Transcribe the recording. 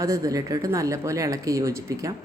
അത് ഇതിലിട്ടിട്ട് നല്ലപോലെ ഇളക്കി യോജിപ്പിക്കാം.